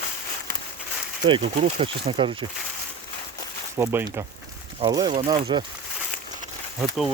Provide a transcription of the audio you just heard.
Та й кукурузка, чесно кажучи, слабенька. Але вона вже готова.